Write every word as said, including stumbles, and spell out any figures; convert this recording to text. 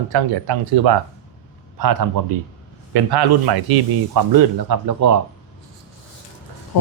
ช่างใหญ่ตั้งชื่อว่า ผ้าทำความดี เป็นผ้ารุ่นใหม่ที่มีความลื่นแล้วครับ แล้วก็